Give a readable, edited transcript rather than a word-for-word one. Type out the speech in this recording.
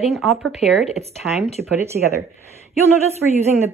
All prepared, it's time to put it together. You'll notice we're using the